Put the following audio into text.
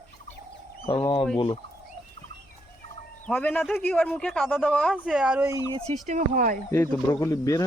তারপর আমার বলো। হবে না তো কি, ওর মুখে কাদা দেওয়া আছে আর ওই সিস্টেমে হয়। এই তো ব্রোকলি বের।